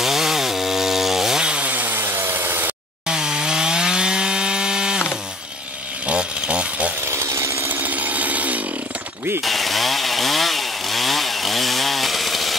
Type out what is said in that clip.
Sweet.